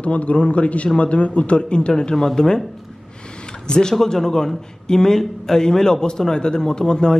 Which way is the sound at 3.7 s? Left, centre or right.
Left.